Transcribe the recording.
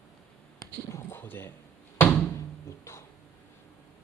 ここで、おっと。